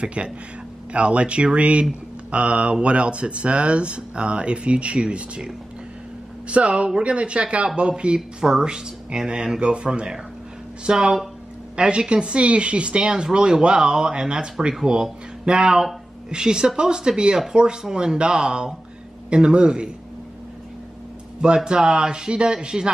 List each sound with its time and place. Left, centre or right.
0.0 s speech: right
6.5 s speech: right
21.4 s speech: right